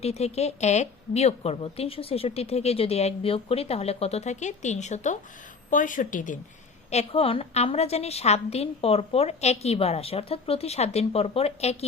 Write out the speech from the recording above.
থেকে 1 বিয়োগ করব। 366 থেকে যদি 1 বিয়োগ করি তাহলে কত থাকে? 365 দিন। এখন আমরা জানি 7 দিন পর পর একই বার আসে, অর্থাৎ প্রতি 7 দিন পর পর একই।